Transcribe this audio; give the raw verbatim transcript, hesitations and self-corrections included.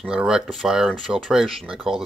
And then a rectifier and filtration. They call this